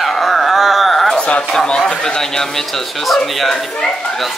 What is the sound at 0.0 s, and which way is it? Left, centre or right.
Howl, centre.